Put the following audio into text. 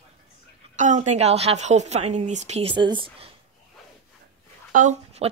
I don't think I'll have hope finding these pieces. Oh, what?